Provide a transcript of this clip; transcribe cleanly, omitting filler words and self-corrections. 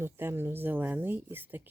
Темно-зелений із таким.